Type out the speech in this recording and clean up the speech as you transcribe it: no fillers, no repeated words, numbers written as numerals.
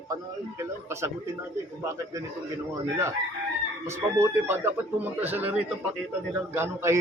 Kailangan pasagutin natin kung bakit ganitong ginawa nila. Mas mabuti pa, dapat pumunta sila rito, pakita nila gano'ng.